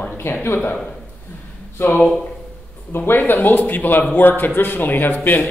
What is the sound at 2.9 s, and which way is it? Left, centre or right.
Speech, left.